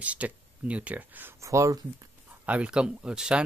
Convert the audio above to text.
Neuter. For I will come.